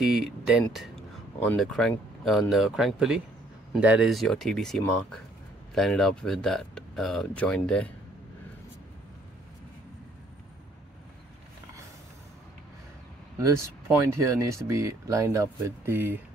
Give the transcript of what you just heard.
Dent on the crank pulley, that is your TDC mark. Line it up with that joint there. This point here needs to be lined up with the